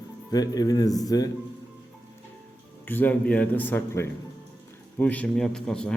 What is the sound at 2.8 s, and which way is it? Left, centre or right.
A man's voice, centre.